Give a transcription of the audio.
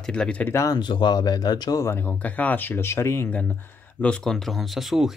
Della vita di Danzo, qua vabbè da giovane con Kakashi, lo Sharingan, lo scontro con Sasuke.